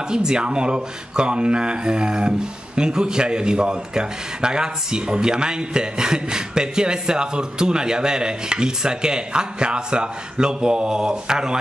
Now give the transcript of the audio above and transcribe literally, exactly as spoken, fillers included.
Aromatizziamolo con eh, un cucchiaio di vodka. Ragazzi, ovviamente per chi avesse la fortuna di avere il sake a casa lo può aromatizzare.